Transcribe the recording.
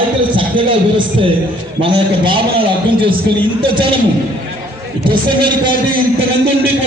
నాయకులు చక్కగా వివరిస్తే మన యొక్క భావనలు అర్థం చేసుకుని ఇంత జనము పుస్తకాలు కాబట్టి ఇంతమంది ఉండి.